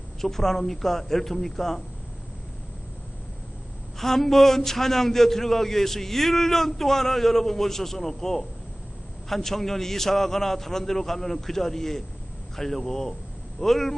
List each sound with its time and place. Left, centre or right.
0.2 s a man's voice: centre
3.9 s a man's voice: centre